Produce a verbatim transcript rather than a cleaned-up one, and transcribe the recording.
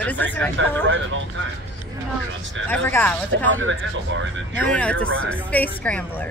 What is this ride called? I forgot. What's it called? No, no, no. It's a space scrambler.